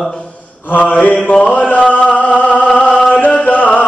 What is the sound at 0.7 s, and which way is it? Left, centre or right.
Mantra, left.